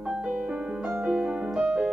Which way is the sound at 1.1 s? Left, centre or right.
Centre.